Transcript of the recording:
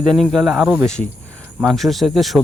ইদানিংকালে আরও বেশি, মাংসের চাইতে।